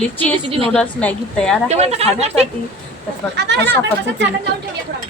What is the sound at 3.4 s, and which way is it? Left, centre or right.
Speech, right.